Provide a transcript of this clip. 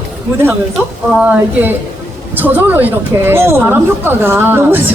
무대하면서? 와, 이게 저절로 이렇게 바람 효과가 너무.